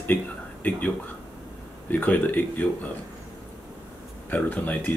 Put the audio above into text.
Egg yolk. We call it the egg yolk peritonitis.